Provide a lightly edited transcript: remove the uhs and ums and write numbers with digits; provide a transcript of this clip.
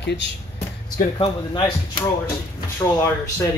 It's going to come with a nice controller so you can control all your settings.